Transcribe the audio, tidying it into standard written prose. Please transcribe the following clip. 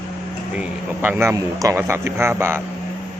นี่ขนมปังหน้าหมูกล่องละ35 บาท